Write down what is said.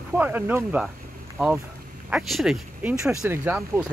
Quite a number of actually interesting examples.